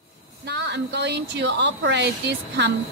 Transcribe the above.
Now I'm going to operate this